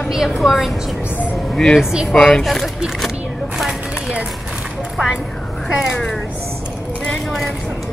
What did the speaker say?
Be a foreign chips. Be a foreign chips. See how it hit me. Look on Lay's, look on hers. You know them something.